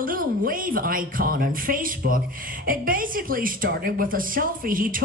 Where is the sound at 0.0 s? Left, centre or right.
Right.